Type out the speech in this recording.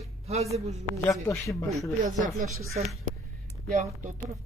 Taze buzumuz. Yaklaşayım ben şöyle. Biraz yaklaşırsan yahut da o taraf.